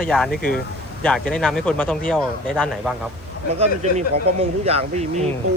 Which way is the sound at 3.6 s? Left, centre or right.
Centre.